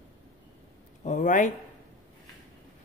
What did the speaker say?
All right?